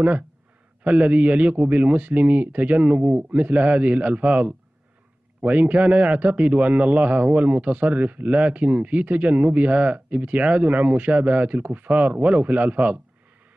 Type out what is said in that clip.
فالذي يليق بالمسلم تجنب مثل هذه الألفاظ، وإن كان يعتقد أن الله هو المتصرف، لكن في تجنبها ابتعاد عن مشابهة الكفار ولو في الألفاظ.